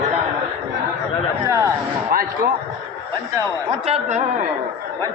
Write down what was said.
555. 50.